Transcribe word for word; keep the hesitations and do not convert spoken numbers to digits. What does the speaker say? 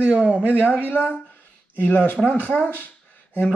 Media águila y las franjas en